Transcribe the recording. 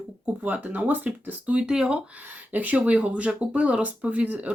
Купувати на осліп, тестуйте його. Якщо ви його вже купили,